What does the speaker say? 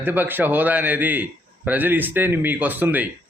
ప్రతిపక్ష హోదా అనేది ప్రజలు ఇస్తే మీకు వస్తుంది.